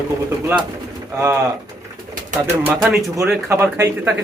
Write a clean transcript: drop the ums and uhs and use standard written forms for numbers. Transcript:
কবুতরগুলা তাদের মাথা নিচু করে খাবার খাইতে থাকে।